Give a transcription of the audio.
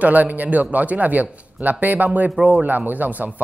Trả lời mình nhận được đó chính là việc là P30 Pro là một dòng sản phẩm.